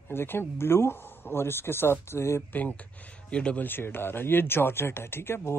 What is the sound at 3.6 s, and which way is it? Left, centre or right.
Speech, left.